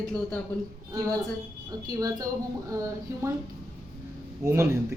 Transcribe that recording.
घेतलं होतं आपण किवाचं. किवाचं human woman health.